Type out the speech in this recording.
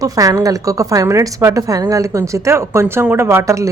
Fan గాలికి ఒక 5 minutes పాటు ఫ్యాన్ గాలికి ఉంచితే కొంచెం కూడా వాటర్.